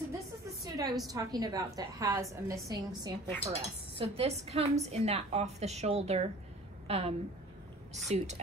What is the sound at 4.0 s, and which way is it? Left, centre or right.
A woman's voice, centre.